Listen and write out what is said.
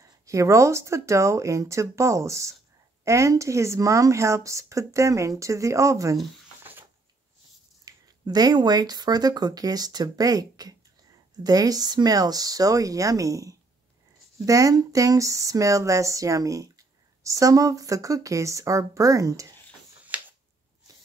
He rolls the dough into balls, and his mom helps put them into the oven. They wait for the cookies to bake. They smell so yummy. Then things smell less yummy. Some of the cookies are burned.